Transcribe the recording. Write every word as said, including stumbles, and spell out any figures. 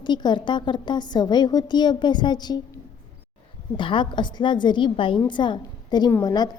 ती करता करता सवय होती अभ्यासाची. धाक असला जरी बाईंचा तरी मनात.